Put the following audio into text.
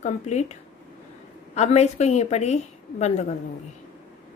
Complete. अब मैं इसको यहीं पर ही बंद कर दूँगी।